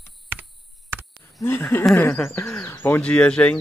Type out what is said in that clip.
Bom dia, gente.